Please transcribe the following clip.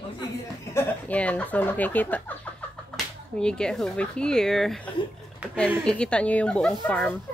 Yan, so makikita when you get over here, yan, makikita nyo yung buong farm.